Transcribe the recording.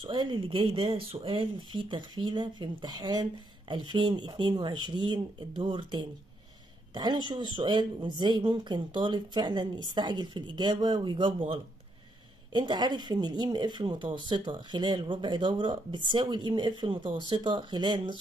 السؤال اللي جاي ده سؤال فيه تغفيلة في امتحان 2022 الدور تاني. تعالوا نشوف السؤال وازاي ممكن طالب فعلا يستعجل في الإجابة ويجاوب غلط. انت عارف ان ال EMF المتوسطة خلال ربع دورة بتساوي ال EMF المتوسطة خلال نصف.